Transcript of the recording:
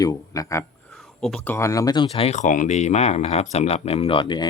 อยู่นะครับ อุปกรณ์เราไม่ต้องใช้ของดีมากนะครับสำหรับ M.DIY.